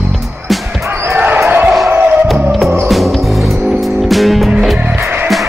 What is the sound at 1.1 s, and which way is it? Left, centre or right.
Basketball bounce, right.